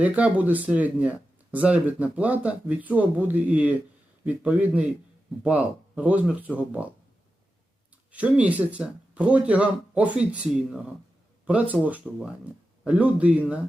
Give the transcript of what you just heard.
Яка буде середня заробітна плата, від цього буде і відповідний бал, розмір цього балу. Щомісяця протягом офіційного працевлаштування людина